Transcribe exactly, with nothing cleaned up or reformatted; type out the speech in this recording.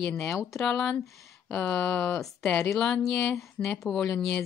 Je neutralan, sterilan je, nepovoljan je.